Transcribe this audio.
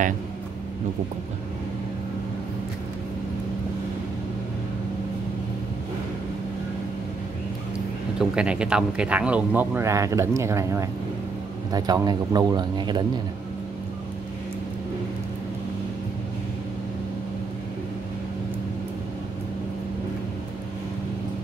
Bạn, nu cục cục. Nói chung cây này cái tông cây thẳng luôn, mốt nó ra cái đỉnh ngay chỗ này các bạn. Người ta chọn ngay cục nu là ngay cái đỉnh này nè.